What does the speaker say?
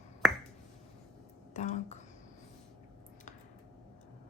Так.